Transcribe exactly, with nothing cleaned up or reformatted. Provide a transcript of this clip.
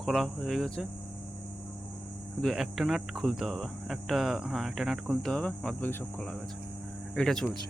খোলা হয়ে গেছে, শুধু একটা নাট খুলতে হবে, একটা হ্যাঁ একটা নাট খুলতে হবে, বাদ বাকি সব খোলা গেছে। এটা চলছে।